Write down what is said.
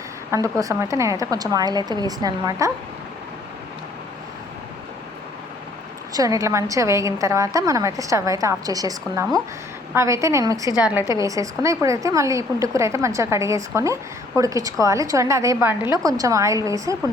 అందుకోసం అయితే నేనైతే కొంచెం ఆయిల్ అయితే వేసిన అనమాట. చూడండి, ఇట్లా మంచిగా వేగిన తర్వాత మనమైతే స్టవ్ అయితే ఆఫ్ చేసేసుకుందాము. అవైతే నేను మిక్సీ జార్లో అయితే వేసేసుకున్నా. ఇప్పుడైతే మళ్ళీ ఈ పుంటికూర అయితే మంచిగా కడిగేసుకొని ఉడికించుకోవాలి. చూడండి, అదే బాండిలో కొంచెం ఆయిల్ వేసి.